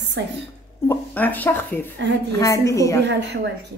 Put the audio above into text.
الصيف. عشا خفيف. هذه هي بها الحوالكي.